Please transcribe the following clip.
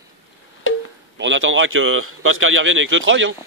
Bon, on attendra que Pascal y revienne avec le treuil. Hein.